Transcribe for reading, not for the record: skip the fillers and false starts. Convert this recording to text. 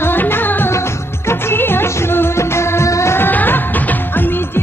না, কাছে আসো না। আমি।